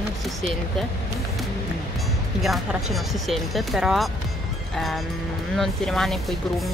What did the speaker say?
Non si sente, il grano saraceno si sente, però non ti rimane quei grumi.